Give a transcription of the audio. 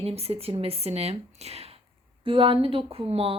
Benimsetilmesini, güvenli dokunma.